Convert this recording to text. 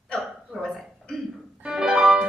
Oh, where was I?